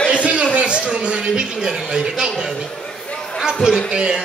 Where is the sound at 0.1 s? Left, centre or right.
Right.